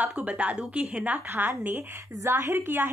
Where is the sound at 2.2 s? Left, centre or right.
Right.